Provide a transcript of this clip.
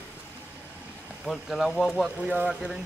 Porque la guagua tuya la quieren.